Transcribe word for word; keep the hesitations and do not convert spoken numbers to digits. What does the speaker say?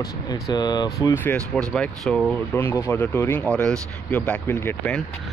It's a full fair sports bike, so don't go for the touring or else your back will get pain.